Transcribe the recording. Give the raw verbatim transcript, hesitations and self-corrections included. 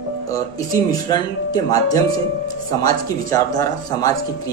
और इसी मिश्रण के माध्यम से समाज की विचारधारा, समाज की क्रिया।